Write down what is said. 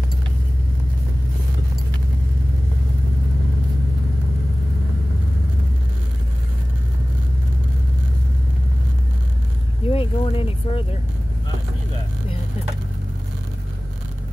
You ain't going any further. I see that.